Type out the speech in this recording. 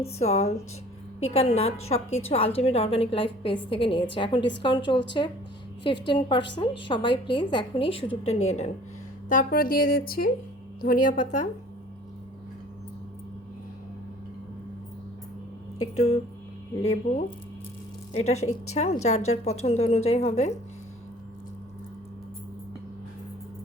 Salt, pecan nut সব কিছু ultimate organic life page থেকে নিয়েছে। এখন ডিসকাউন্ট চলছে 15%। সবাই প্লিজ এখনই সুযোগটা নিয়ে নেন। তারপরে দিয়ে দিচ্ছি ধনিয়া পাতা, একটু লেবু, এটা ইচ্ছা, যার যার পছন্দ অনুযায়ী হবে।